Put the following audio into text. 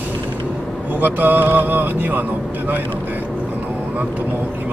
大型には乗ってないので、なんとも今。